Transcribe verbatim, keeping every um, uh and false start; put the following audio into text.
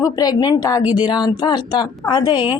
Pregnant ಆಗಿದ್ದೀರಾ ಅಂತ ಅರ್ಥ. ಅದೇ.